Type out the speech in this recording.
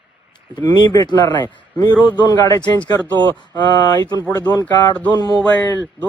मी भेटणार नाही. मी रोज दोन गाड्या चेंज करतो. इथून पुढे दोन कार्ड, दोन मोबाईल, दोन.